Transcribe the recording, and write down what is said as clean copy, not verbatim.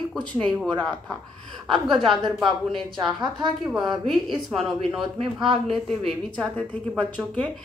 कुछ नहीं हो रहा था। अब गजाधर बाबू ने चाहा था कि वह भी इस मनोविनोद में भाग लेते। वे भी चाहते थे कि बच्चों के